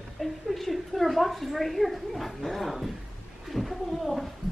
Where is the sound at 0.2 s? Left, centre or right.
Centre.